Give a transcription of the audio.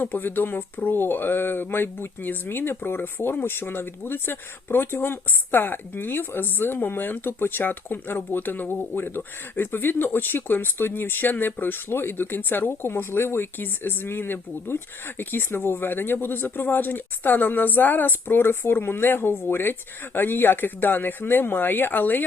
Повідомив про майбутні зміни, про реформу, що вона відбудеться протягом 100 днів з моменту початку роботи нового уряду. Відповідно, очікуємо, 100 днів ще не пройшло, і до кінця року, можливо, якісь зміни будуть, якісь нововведення будуть запроваджені. Станом на зараз про реформу не говорять, ніяких даних немає, але я